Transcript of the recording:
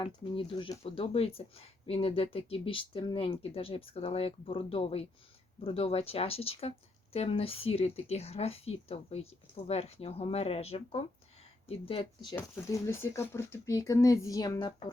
Мені дуже подобається. Він іде такий більш темненький, навіть я б сказала, як бордовий, бордова чашечка, темно-сірий, такий графітовий поверх нього мереживко. Іде, зараз подивлюсь, яка портупейка, нез'ємна.